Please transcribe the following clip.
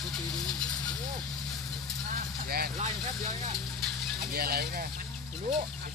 แย่ ไล่แป๊บเดียวเองอะ มีอะไรไหมนะ ไม่รู้